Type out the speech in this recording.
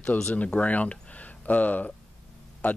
Those in the ground. I